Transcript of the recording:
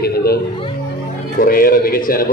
കുറേയേറെ മികച്ച അനുഭവം.